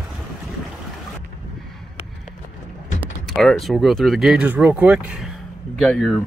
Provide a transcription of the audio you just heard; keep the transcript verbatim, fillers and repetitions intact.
All right, so we'll go through the gauges real quick. You've got your